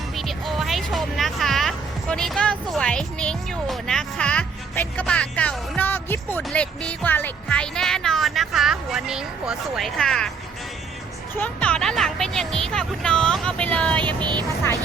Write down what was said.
วิดีโอให้ชมนะคะ ตัวนี้ก็สวยนิ้งอยู่นะคะ เป็นกระบะเก่านอกญี่ปุ่นเหล็กดีกว่าเหล็กไทยแน่นอนนะคะ หัวนิ้งหัวสวยค่ะ ช่วงต่อด้านหลังเป็นอย่างนี้ค่ะ คุณน้องเอาไปเลยยังมีภาษา